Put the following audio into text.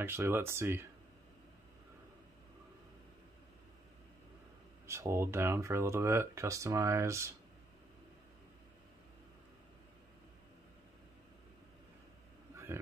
Actually, let's see. Just hold down for a little bit, customize.